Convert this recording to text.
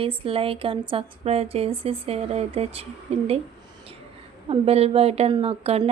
Please like and subscribe చేసి share అయితే చేయండి. బెల్ బటన్ నొక్కండి.